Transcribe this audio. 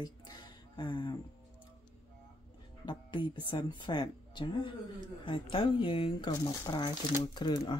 12% fat អញ្ចឹងហើយទៅយើងក៏មកប្រើជាមួយគ្រឿងអស់។